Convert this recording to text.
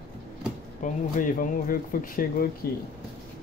Vamos ver o que foi que chegou aqui.